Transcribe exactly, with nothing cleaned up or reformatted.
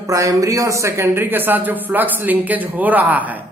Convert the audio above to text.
Primary और secondary के साथ जो फ्लक्स लिंकेज हो रहा है।